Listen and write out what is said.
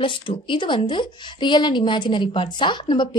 +2. இது வந்து real and imaginary பார்ட்ஸாக நம்ம.